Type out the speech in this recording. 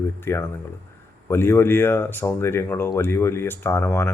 വ്യക്തിയാണ് നിങ്ങൾ. വലിയ വലിയ സൗന്ദര്യങ്ങളോ വലിയ വലിയ സ്ഥാനമാനങ്ങളോ.